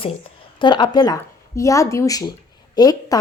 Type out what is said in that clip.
असेल तर आपल्याला या दिवशी एक.